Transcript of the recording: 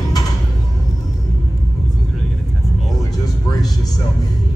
This one's really gonna test me. Oh, just brace yourself.